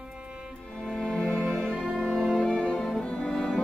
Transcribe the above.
(no speech)